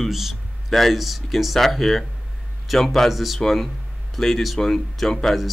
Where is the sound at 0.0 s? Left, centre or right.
Centre.